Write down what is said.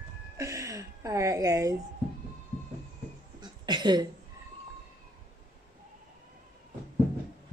Alright, guys.